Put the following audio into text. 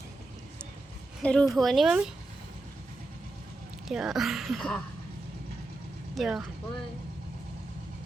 રૂ હોય નહીં મમ્મી? જો જો.